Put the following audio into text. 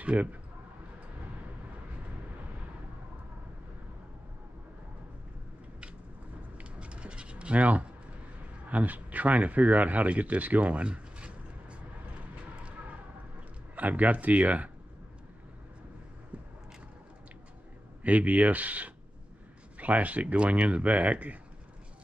Tip. Well, I'm trying to figure out how to get this going. I've got the ABS plastic going in the back.